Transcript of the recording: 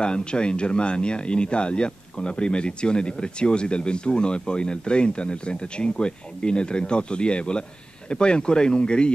Francia, in Germania, in Italia, con la prima edizione di Preziosi del 21 e poi nel 30, nel 35 e nel 38 di Evola, e poi ancora in Ungheria,